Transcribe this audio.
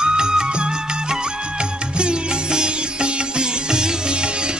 (no speech)